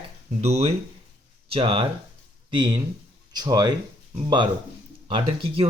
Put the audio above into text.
2, 4, 3, 6, 12। 8-এর কী কী?